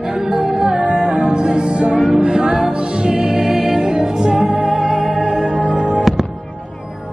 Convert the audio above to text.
And the world is somehow shifted.